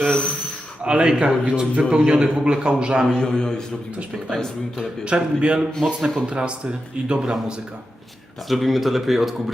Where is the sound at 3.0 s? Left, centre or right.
Centre.